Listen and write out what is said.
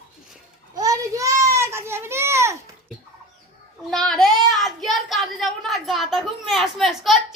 ও রিজু, কাজে যাবি না? না রে, আজকে আর কাজে যাবো না, গাটা খুব ম্যাশ ম্যাশ করছে।